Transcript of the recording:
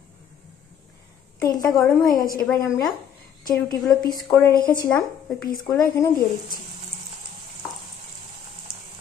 তেলটা গরম হয়ে গেছে, এবার আমরা যে রুটিগুলো পিস করে রেখেছিলাম ওই পিসগুলো এখানে দিয়ে দিচ্ছি।